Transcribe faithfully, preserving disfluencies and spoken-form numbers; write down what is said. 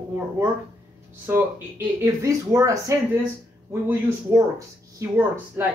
Work, work. So if this were a sentence, we will use works. He works. Like.